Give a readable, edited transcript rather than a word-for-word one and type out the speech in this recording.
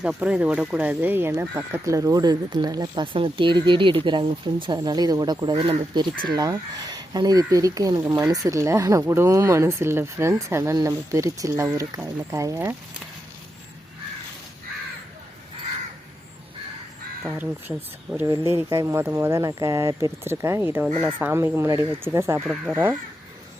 அதுக்கப்புறம் இதை விடக்கூடாது, ஏன்னா பக்கத்தில் ரோடு இருக்கிறதுனால பசங்க தேடி தேடி எடுக்கிறாங்க ஃப்ரெண்ட்ஸ். அதனால் இதை விடக்கூடாது, நம்ம பிரிச்சிடலாம். ஆனால் இது பிரிக்க எனக்கு மனசு இல்லை, ஆனால் விடவும் மனசு இல்லை ஃப்ரெண்ட்ஸ். அதனால் நம்ம பிரிச்சிடலாம் ஒரு காய், இந்த காயை. பாருங்கள் ஃப்ரெண்ட்ஸ், ஒரு வெள்ளரிக்காய் மொத மொத நான் பிரிச்சிருக்கேன். இதை வந்து நான் சாமிக்கு முன்னாடி வச்சு தான் சாப்பிட போகிறேன்.